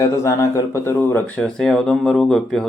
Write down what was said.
जाना कल्पतरू वृक्ष से औदुंबरू गोप्य.